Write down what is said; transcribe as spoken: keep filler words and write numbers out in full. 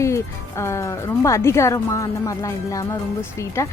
ரொம்ப அதிகாரமாக அந்த மாதிரிலாம் இல்லாமல் ரொம்ப ஸ்வீட்டாக.